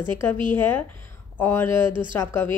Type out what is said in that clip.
मज़े का भी है और दूसरा आपका।